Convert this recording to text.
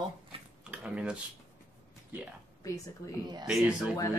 I mean, that's, yeah. Basically, sandal weather.